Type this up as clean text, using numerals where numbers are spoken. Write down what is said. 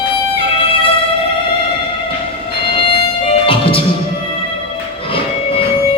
അപ്പച്ച.